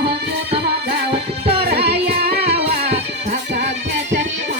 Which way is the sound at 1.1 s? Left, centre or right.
Right.